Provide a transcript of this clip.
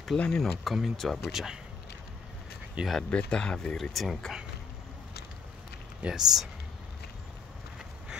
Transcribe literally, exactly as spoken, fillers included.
Planning on coming to Abuja, you had better have a rethink. Yes.